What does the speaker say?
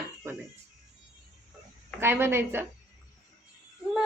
म्हणायचं. काय म्हणायचं?